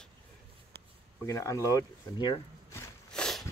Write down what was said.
We're going to unload from here.